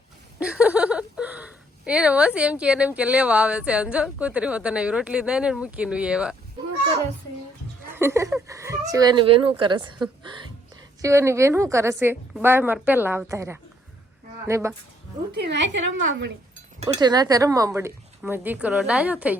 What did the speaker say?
એને મસ્ત એમ કે, એને એમ કે લેવા આવે છે. આમ જો, કૂતરી હોતા ને રોટલી દઈને મૂકીને એવા. શું કરે છે? શિવાની બેન શું કરે છે? શિવાની બેન શું કરે છે? બાય મારે પેલા આવતા રહ્યા ને બા. ઉઠીને હાથે રમવા મળી. ઉઠી નાથે રમવા મળી. મારો દીકરો ડાયો થઈ.